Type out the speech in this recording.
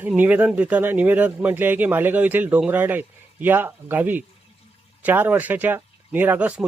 निवेदन देताना निवेदनात म्हटले आहे की मालेगाव येथील डोंगराळे या गावी 4 वर्षाच्या निरागस.